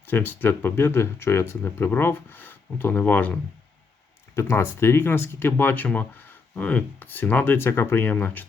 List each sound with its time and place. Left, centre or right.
0.0 s speech: left
4.4 s speech: left